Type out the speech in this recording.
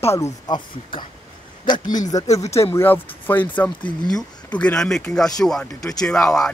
Pearl of Africa. That means that every time we have to find something new, tugenda making sure nti tukibawa.